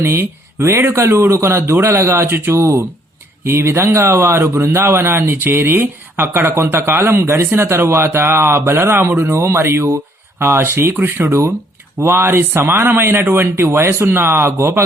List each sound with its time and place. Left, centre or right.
0.0 s speech: right
0.8 s a man's voice: right